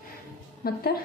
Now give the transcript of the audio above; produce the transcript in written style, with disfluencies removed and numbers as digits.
ಮತ್ತು.